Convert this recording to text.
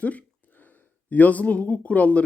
Yazılı hukuk kuralları.